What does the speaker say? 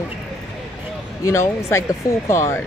You know, it's like the Fool card.